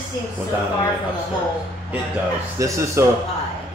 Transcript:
Without any upstairs. It does. This is so.